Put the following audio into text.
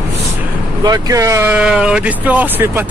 Donc en espérant c'est pas.